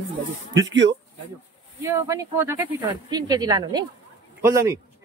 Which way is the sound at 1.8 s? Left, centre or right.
Centre.